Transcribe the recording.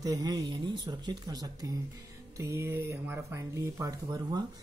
हैं, यानी सुरक्षित कर सकते हैं। तो ये हमारा फाइनली ये पार्ट कवर हुआ।